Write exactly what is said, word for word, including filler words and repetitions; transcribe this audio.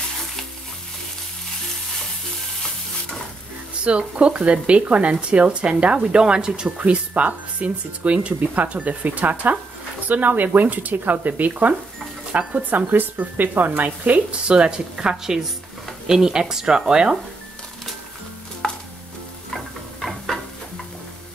So cook the bacon until tender. We don't want it to crisp up since it's going to be part of the frittata. So now we are going to take out the bacon. I put some greaseproof paper on my plate so that it catches any extra oil.